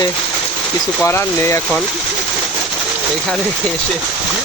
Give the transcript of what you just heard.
কিছু করার নেই এখন এখানে এসে।